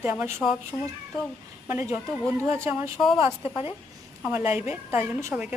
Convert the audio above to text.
আমার সব সমস্ত মানে যত বন্ধু আছে আমার সব আসতে পারে আমার লাইভে, তাই জন্য সবাইকে।